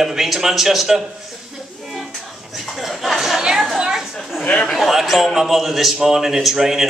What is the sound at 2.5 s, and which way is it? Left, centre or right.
Chuckle, centre.